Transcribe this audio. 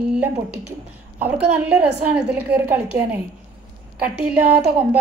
എല്ലാം പൊട്ടിക്കും. അവർക്ക് നല്ല രസമാണ് ഇതിൽ കയറി കളിക്കാനേ. കട്ടിയില്ലാത്ത കൊമ്പ.